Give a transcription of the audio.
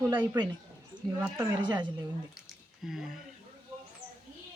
పూలు అయిపోయినాయి. ఇవి మొత్తం విరజాజులే ఉంది.